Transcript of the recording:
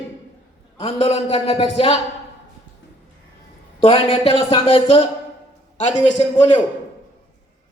आंदोलन करण्यापेक्षा तो ह्या नेत्याला सांगायचं, अधिवेशन बोलव.